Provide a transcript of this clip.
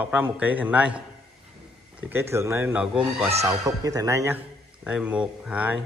Bóc ra một cây thế này thì cái thước này nó gồm có 6 khúc như thế này nhá. Đây 1 2.